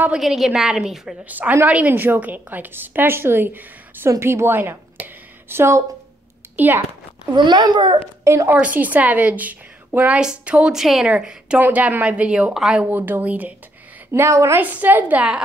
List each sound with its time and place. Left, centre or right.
0.2 s a woman's voice: centre
1.3 s a woman's voice: right
6.5 s a child's voice: right
7.3 s a child's voice: right
8.2 s speech: right
8.5 s a woman's voice: centre
12.5 s speech: centre
12.9 s a woman's voice: right
14.1 s a woman's voice: right
14.6 s a woman's voice: right